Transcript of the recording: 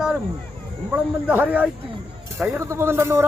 കുമ്പളം പഞ്ചാരിയായിട്ട് കൈയെടുത്ത് പോകുന്നുണ്ടല്ലോ.